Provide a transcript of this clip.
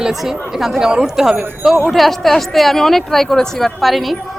ফেলেছি, এখান থেকে আমার উঠতে হবে। তো উঠে আসতে আসতে আমি অনেক ট্রাই করেছি, বাট পারিনি।